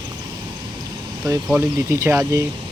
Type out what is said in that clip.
તો એ ખોલી દીધી છે આજે.